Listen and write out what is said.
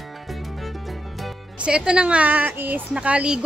So ito na nga is nakaligo.